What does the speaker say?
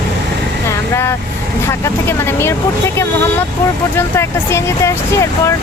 হ্যাঁ, আমরা ঢাকা থেকে মানে মিরপুর থেকে মোহাম্মদপুর পর্যন্ত একটা সিএনজিতে আসছি, এরপর।